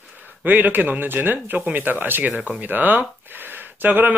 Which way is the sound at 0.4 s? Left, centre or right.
Right.